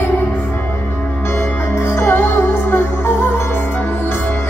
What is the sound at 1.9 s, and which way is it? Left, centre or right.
Music, left.